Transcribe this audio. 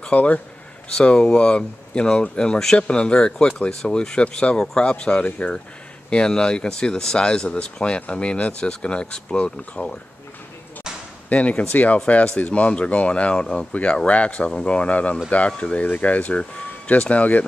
Color. So, you know, and we're shipping them very quickly. So we've shipped several crops out of here. And you can see the size of this plant. I mean, it's just going to explode in color. Then you can see how fast these mums are going out. We got racks of them going out on the dock today. The guys are just now getting